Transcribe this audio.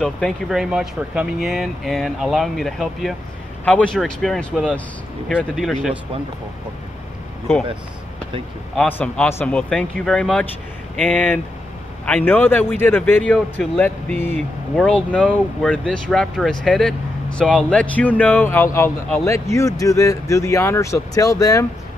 So thank you very much for coming in and allowing me to help you. How was your experience with us here at the dealership? It was wonderful. Cool. The best. Thank you. Awesome, awesome. Well, thank you very much. And I know that we did a video to let the world know where this Raptor is headed. So I'll let you know, I'll let you do the honor. So tell them